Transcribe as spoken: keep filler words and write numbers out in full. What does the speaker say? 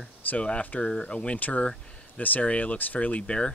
So after a winter, this area looks fairly bare.